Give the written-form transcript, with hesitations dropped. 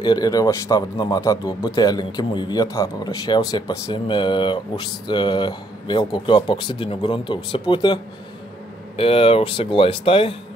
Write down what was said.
Ir va šitą vadinamą tą duobutę lenkimui vietą paprasčiausiai pasiimi vėl kokiu epoksidiniu gruntu užsiputi, užsiglaistai.